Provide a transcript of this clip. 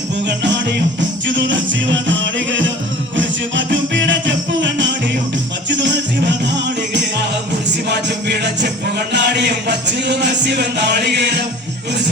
കണ്ണാടിയും ചിതുന ശിവ നാളികേരം. കുരിശ് മാറ്റും പീഡ ചെപ്പു കണ്ണാടിയും വച്ചുതുണ ശിവ നാളികേരം. കുരിശി മാറ്റും പീഡ ചെപ്പു കണ്ണാടിയും വച്ചു ശിവൻ നാളികേരം. കുരിശ്.